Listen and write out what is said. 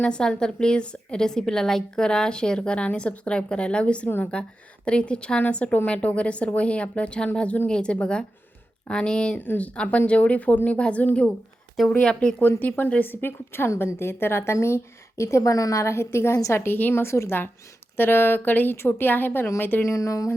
नसाल तर प्लीज रेसिपीला लाईक करा, शेअर करा आणि सबस्क्राईब करायला विसरू नका. तर इथे छान असं टोमॅटो वगैरे सर्व हे आपलं छान भाजून घ्यायचं बघा. आणि आपण जेवढी फोडणी भाजून घेऊ तेवढी आपली कोणती पण रेसिपी खूप छान बनते. तर आता मी इथे बनवणार आहे तिघांसाठी ही मसूर डाळ. तर कढई छोटी आहे बरं मैत्रिणींनो.